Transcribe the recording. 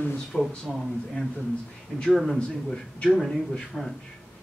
Folk songs, anthems, in German, English, French.